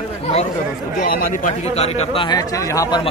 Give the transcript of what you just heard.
और जो आम आदमी पार्टी के कार्यकर्ता हैं यहाँ पर।